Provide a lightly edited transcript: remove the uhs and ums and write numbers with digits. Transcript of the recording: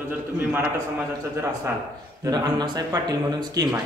जर तुम्ही मराठा समाजाचा जर असाल तर अण्णासाहेब पाटील म्हणून स्कीम आहे.